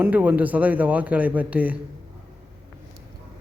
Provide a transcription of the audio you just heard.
11% வாக்குகளை பெற்று.